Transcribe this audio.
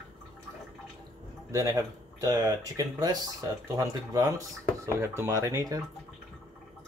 Then I have the chicken breast, 200 grams. So we have to marinate it.